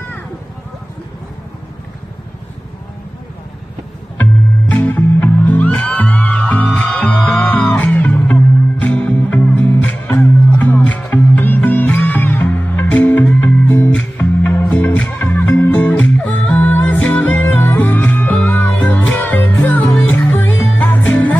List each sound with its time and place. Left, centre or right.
4.2 s music: left
10.0 s music: left
15.7 s music: left
19.5 s music: left
20.2 s music: left